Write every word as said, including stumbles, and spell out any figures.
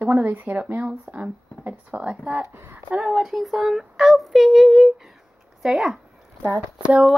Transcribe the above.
One of these heat up meals. Um, I just felt like that. And I'm watching some Alfie. So yeah, that's the.